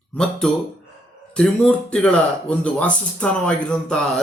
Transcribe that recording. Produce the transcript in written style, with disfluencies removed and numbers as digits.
ಮತ್ತು ತ್ರಿಮೂರ್ತಿಗಳ ಒಂದು ವಾಸಸ್ಥಾನವಾಗಿರುವಂತಹ.